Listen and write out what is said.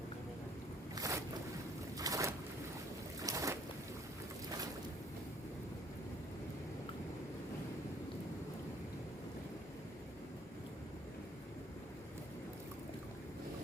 นี้ไม่ได้